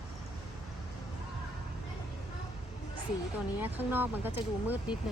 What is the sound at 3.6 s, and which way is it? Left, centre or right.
Speech, centre.